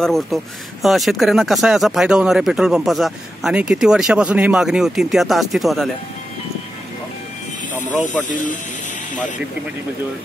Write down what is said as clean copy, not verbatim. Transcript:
भरतो. शेतकऱ्यांना कसा याचा फायदा होणार आहे पेट्रोल पंपाचा आणि किती वर्षापासून ही मागणी होती आणि ती आता अस्तित्वात आल्या? शामराव पाटील मार्केट कमिटी म्हणजे.